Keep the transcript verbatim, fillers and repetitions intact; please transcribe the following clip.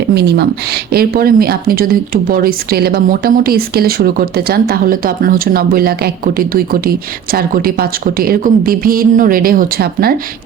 Minimum. এরপরে আপনি যদি একটু বড় স্কেলে বা মোটামুটি স্কেলে শুরু করতে চান, তাহলে তো আপনার হচ্ছে নব্বই লাখ, এক কোটি, দুই কোটি, চার কোটি, পাঁচ কোটি, এরকম বিভিন্ন রেটে হচ্ছে আপনার।